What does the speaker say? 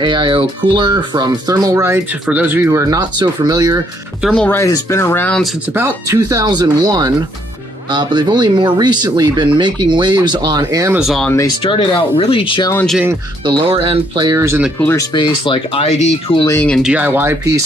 AIO cooler from Thermalright. For those of you who are not so familiar, Thermalright has been around since about 2001, but they've only more recently been making waves on Amazon. They started out really challenging the lower end players in the cooler space like ID Cooling and DIY PC.